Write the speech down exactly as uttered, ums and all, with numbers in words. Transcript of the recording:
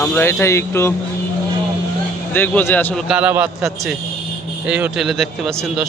আমরা এটাই একটু দেখবো যে আসলে কারা ভাত খাচ্ছে এই হোটেলে। দেখতে পাচ্ছেন।